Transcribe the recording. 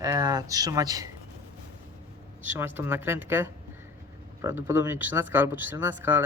Trzymać tą nakrętkę. Prawdopodobnie 13 albo 14, ale.